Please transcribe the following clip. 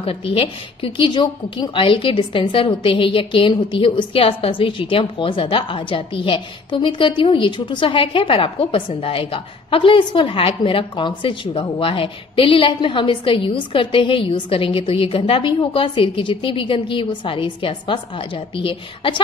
करती है, क्योंकि जो कुकिंग ऑयल के डिस्पेंसर होते हैं या केन होती है उसके आसपास भी चींटियां बहुत ज्यादा आ जाती है। तो उम्मीद करती हूँ ये छोटू सा हैक है पर आपको पसंद आएगा। अगला यूजफुल हैक मेरा कॉन्क से जुड़ा हुआ है। डेली लाइफ में हम इसका यूज करते हैं, यूज करेंगे तो ये गंदा भी होगा, सिर की जितनी भी गंदगी है वो सारी इसके आसपास आ जाती है। अच्छा।